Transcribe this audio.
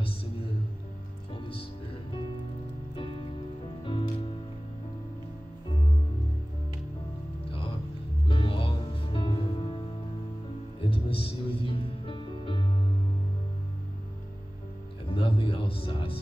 Rest in your Holy Spirit. God, we long for intimacy with you, and nothing else satisfies.